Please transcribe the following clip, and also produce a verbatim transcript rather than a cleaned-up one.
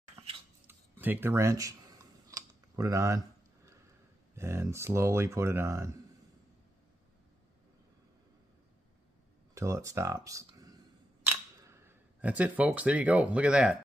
Take the wrench, put it on, and slowly put it on till it stops. That's it, folks. There you go. Look at that.